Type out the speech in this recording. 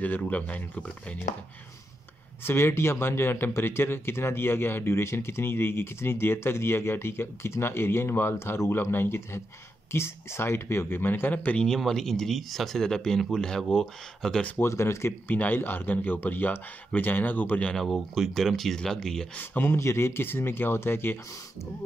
Rule of nine उनके ऊपर apply नहीं होता। Severity of burn जो है, टेम्परेचर कितना दिया गया है, ड्यूरेशन कितनी दी गई, कितनी देर तक दिया गया, ठीक है, कितना एरिया इन्वॉल्व था rule of nine के तहत, किस साइड पे हो गई। मैंने कहा ना पेरिनियम वाली इंजरी सबसे ज़्यादा पेनफुल है, वो अगर सपोज करें उसके पिनाइल आर्गन के ऊपर या वेजाइना के ऊपर जो है ना वो कोई गर्म चीज़ लग गई है। अमूमन ये रेप केसेस में क्या होता है कि